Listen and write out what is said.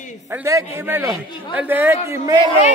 El de X Melo. El de X Melo.